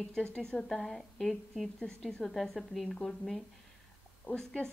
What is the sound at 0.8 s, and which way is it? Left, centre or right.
A woman's voice, centre.